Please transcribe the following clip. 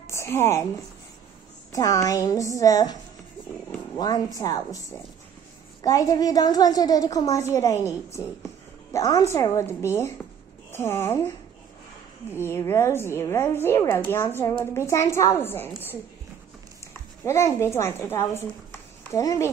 10 times 1,000. Guys, if you don't want to do the commas, you don't need to. The answer would be 10, 0, 0, 0. The answer would be 10,000. Wouldn't be 20,000. Wouldn't be.